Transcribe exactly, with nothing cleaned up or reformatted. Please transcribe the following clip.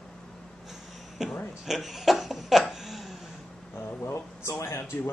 All right. Uh, well, that's all I have. Do you want?